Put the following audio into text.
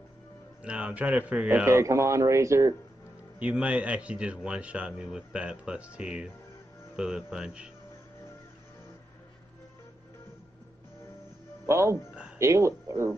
Now I'm trying to figure out. Okay, come on, Razor. You might actually just one-shot me with that +2 bullet punch. Well,